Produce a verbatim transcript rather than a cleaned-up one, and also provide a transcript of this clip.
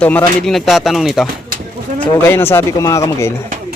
Ito, marami ding nagtatanong nito. So gaya ng sabi ko mga kamukil,